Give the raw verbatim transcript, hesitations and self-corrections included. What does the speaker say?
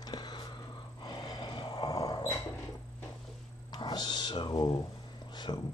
So, so.